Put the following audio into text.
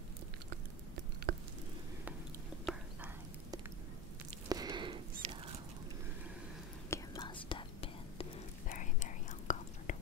Perfect. So, you must have been very, very uncomfortable.